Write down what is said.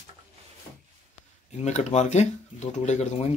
इनमें कट मार के दो टुकड़े कर दूंगा।